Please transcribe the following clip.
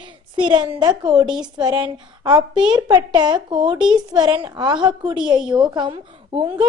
சிறந்த கோடீஸ்வரன். அப்பேற்பட்ட கோடீஸ்வரன் ஆகக்கூடிய யோகம் உங்கள்.